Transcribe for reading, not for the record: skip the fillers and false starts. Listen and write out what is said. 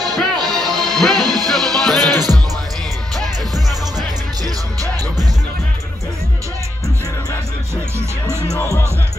Bounce. Residue still in my hand. It feel like I'm back in the kitchen. No bitch in the back of the fence. You can't imagine the trenches. What you know about?